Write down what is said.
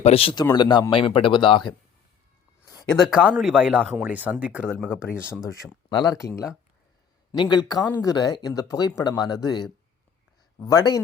பரிசுத்தமுள்ள நாம் மகிமைப்படுவதாக. இந்த காணொளி வாயிலாக உங்களை சந்திக்கிறதில் மிகப்பெரிய சந்தோஷம். நல்லா இருக்கீங்களா? நீங்கள் காண்கிற இந்த புகைப்படமானது வட.